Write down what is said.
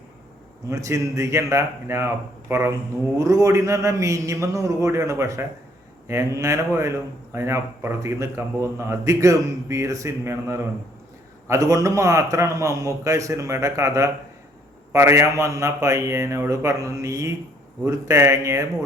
നിങ്ങൾ ചിന്തിക്കണ്ട, പിന്നെ അപ്പുറം 100 കോടി എന്ന് പറഞ്ഞാൽ മിനിമം 100 കോടിയാണ്. പക്ഷെ എങ്ങനെ പോയാലും അതിനപ്പുറത്തേക്ക് നിൽക്കാൻ പോകുന്ന അതിഗംഭീര സിനിമയാണെന്ന് പറയുന്നത്. അതുകൊണ്ട് മാത്രമാണ് മമ്മൂക്ക ഈ സിനിമയുടെ കഥ പറയാൻ വന്ന പയ്യനോട് പറഞ്ഞത്, നീ ഒരു തേങ്ങയെ.